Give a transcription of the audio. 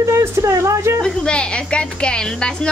Those today, Elijah? We can play a good game that's